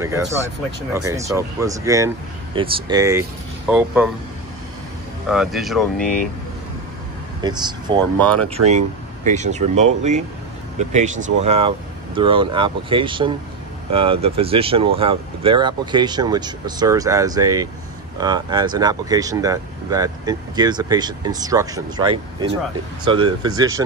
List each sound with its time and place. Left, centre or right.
0.0 s speech: centre
5.3 s speech: centre
7.4 s speech: centre